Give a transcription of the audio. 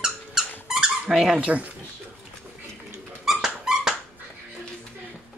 Right, Hunter.